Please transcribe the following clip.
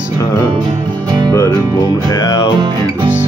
Sun, but it won't help you to